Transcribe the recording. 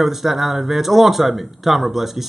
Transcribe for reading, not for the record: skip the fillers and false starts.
With the Staten Island Advance, alongside me, Tom Wrobleski.